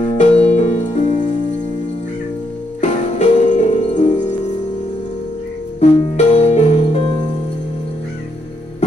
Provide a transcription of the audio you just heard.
(no speech)